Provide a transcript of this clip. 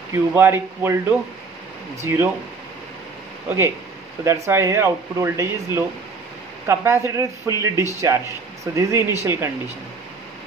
Q bar equal to 0. Okay, so that's why here output voltage is low. Capacitor is fully discharged. So this is the initial condition.